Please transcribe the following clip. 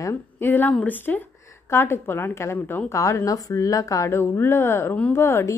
இதெல்லாம் முடிச்சுட்டு காட்டுக்கு போகலான்னு கிளம்பிட்டோம். காடுனா ஃபுல்லாக காடு, உள்ளே ரொம்ப.